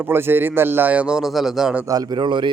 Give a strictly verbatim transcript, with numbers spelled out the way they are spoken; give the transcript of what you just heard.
ചെർപ്പുളശ്ശേരി നെല്ലായ എന്ന് പറഞ്ഞ സ്ഥലത്താണ്. താല്പര്യമുള്ളവർ.